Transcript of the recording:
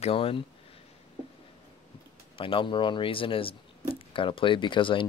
Going. My number one reason is gotta play because I